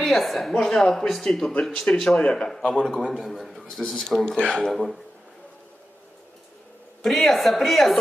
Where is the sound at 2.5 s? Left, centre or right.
Centre.